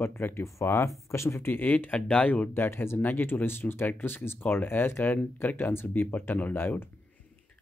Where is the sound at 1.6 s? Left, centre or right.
Left.